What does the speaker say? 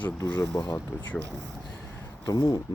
Дуже багато чого. Тому.